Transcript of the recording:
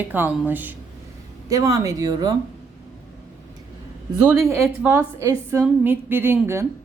Kalmış. Devam ediyorum. Soll ich etwas essen mitbringen?